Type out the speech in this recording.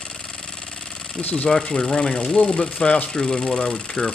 This is actually running a little bit faster than what I would care